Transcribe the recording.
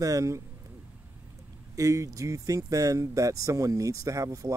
then that someone needs to have a